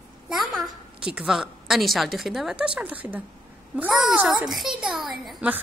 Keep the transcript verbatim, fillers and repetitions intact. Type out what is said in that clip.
למה? כי כבר אני שאלתי חידה ואתה שאלת חידה. מחר אני אשאל לא, עוד חידה. חידון. מחר.